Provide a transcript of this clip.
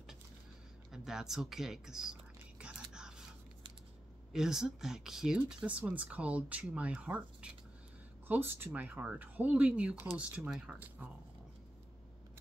And that's okay, because I ain't got enough. Isn't that cute? This one's called To My Heart. Close to My Heart. Holding You Close to My Heart. Oh.